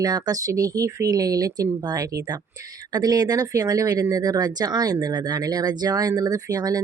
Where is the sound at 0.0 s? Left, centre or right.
Right.